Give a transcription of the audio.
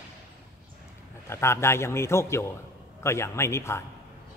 แต่ตราบใดยังมีทุกข์อยู่ก็ยังไม่นิพพาน